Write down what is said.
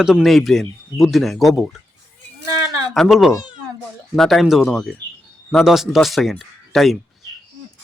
একদম নেই ব্রেন, বুদ্ধি নেই, গোবর। না না। আমি বলবো? হ্যাঁ, বলো। না, টাইম দেবো তোমাকে। না, 10 সেকেন্ড টাইম।